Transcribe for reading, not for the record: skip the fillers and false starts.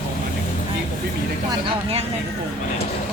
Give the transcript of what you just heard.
มาเนี่ยที่ผมพี่หมีได้ หอนเอาแห้งเลย ก็ปรุงมาเนี่ย